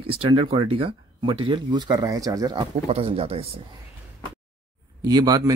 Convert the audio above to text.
Standard quality का material use कर रहा है चार्जर, आपको पता चल जाता है इससे। ये बात मैंने।